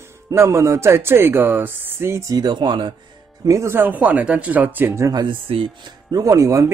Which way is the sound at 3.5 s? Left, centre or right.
Right.